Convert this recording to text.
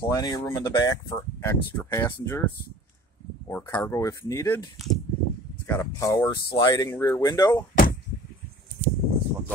Plenty of room in the back for extra passengers or cargo if needed. It's got a power sliding rear window. This one's